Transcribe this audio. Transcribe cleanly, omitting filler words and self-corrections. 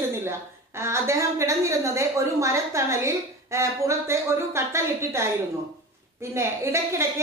അദ്ദേഹം കിടന്നിരുന്നത് ഒരു മരത്തണലിൽ പുറത്ത് ഒരു കട്ടലിട്ടിട്ടായിരുന്നു. പിന്നെ ഇടയ്ക്കിടയ്ക്ക്.